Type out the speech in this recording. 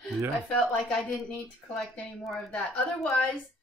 I felt like I didn't need to collect any more of that. Otherwise,